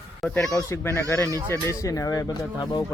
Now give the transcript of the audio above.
અત્યારે કૌશિકભાઈના ઘરે નીચે બેસીને હવે બધા ધાબા ઉપર.